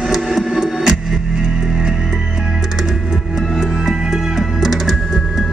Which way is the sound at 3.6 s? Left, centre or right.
Centre.